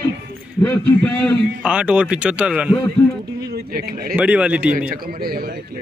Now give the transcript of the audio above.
8 over 75 run. बड़ी वाली team है।